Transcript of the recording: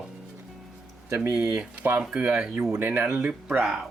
จะมีความเกลืออยู่ในนั้นหรือเปล่า